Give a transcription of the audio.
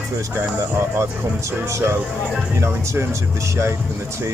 First game that I've come to, so, you know, in terms of the shape and the team.